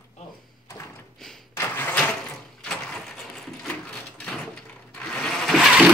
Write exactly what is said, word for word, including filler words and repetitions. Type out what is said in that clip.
Oh.